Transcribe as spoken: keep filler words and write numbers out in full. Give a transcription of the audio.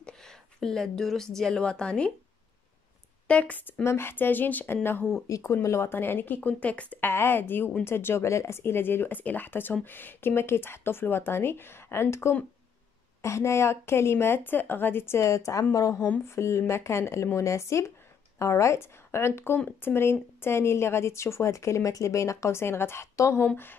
في الدروس ديال الوطني. Text ما محتاجينش انه يكون من الوطني، يعني كيكون text عادي وانت تجاوب على الأسئلة ديالو، أسئلة حطيتهم كما كيتحطوا في الوطني. عندكم هنايا كلمات غادي تعمروهم في المكان المناسب، alright. وعندكم التمرين الثاني اللي غادي تشوفوا هاد الكلمات اللي بين قوسين غتحطوهم.